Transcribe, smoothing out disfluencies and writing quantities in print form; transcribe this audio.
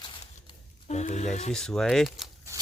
ดอกใหญ่ๆสวยๆ